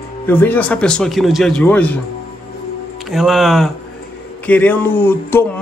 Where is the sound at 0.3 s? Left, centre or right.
Centre.